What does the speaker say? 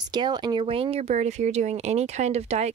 Scale and you're weighing your bird if you're doing any kind of diet.